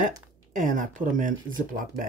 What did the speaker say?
And I put them in Ziploc bags.